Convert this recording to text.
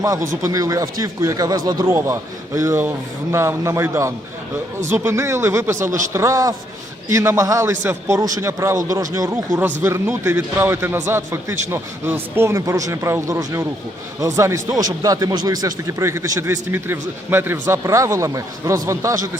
Зупинили автівку, яка везла дрова на Майдан. Зупинили, виписали штраф і намагалися в порушення правил дорожнього руху розвернути, відправити назад, фактично з повним порушенням правил дорожнього руху. Замість того, щоб дати можливість все ж таки проїхати ще 200 метрів за правилами, розвантажитися.